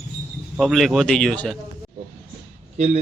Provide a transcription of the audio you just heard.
Public વધી ગયું છે.